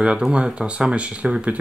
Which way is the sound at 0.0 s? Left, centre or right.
Centre.